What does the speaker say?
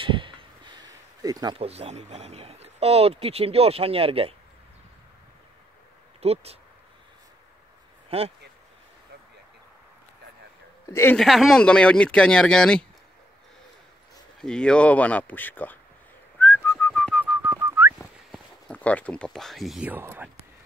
Itt nap hozzá, míg be nem jövünk. Ó, kicsim, gyorsan nyergelj! Tudsz? Ha? Én mondom én, hogy mit kell nyergelni. Jó van, apuska. A kartunpapa. Jó van.